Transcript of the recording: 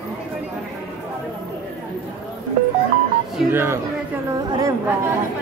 जय हो। चलो, अरे वाह।